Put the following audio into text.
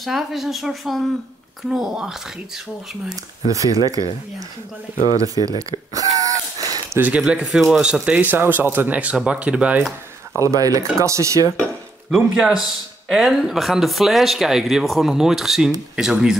Cassave is een soort van knolachtig iets volgens mij. En dat vind je lekker, hè? Ja, vind ik wel lekker. Oh, dat vind je lekker. Dus ik heb lekker veel satésaus, altijd een extra bakje erbij. Allebei een lekker kassetje. Loempia's. En we gaan de Flash kijken, die hebben we gewoon nog nooit gezien. Is ook niet